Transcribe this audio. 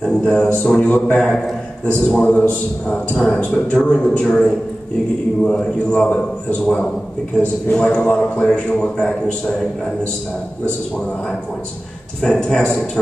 And so when you look back, this is one of those times. But during the journey, you love it as well, because if you're like a lot of players, you'll look back and you say, I missed that. This is one of the high points. It's a fantastic tournament.